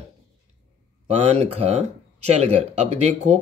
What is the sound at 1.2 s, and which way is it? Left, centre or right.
Speech, right.